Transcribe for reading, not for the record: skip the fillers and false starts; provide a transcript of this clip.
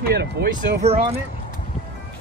We had a voiceover on it.